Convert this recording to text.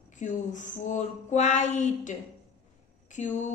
Q for quite. Q.